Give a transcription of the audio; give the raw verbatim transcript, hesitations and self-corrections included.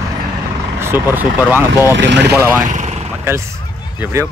Super super. வாங்க போவோம், அப்படியே முன்னாடி போகலாம் வாங்க. மக்கள்ஸ் எப்படியோ.